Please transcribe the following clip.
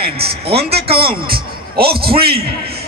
On the count of three.